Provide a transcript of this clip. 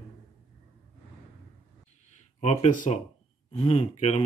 Ó, pessoal, quero